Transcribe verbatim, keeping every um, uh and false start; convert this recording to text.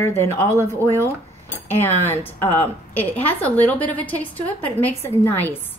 Than olive oil, and um, it has a little bit of a taste to it, but it makes it nice.